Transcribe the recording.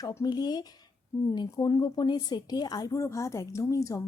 সব মিলিয়ে কোন গোপনে সেটে আইবুড়ো ভাত একদমই।